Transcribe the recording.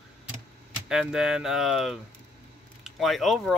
And then, like, overall,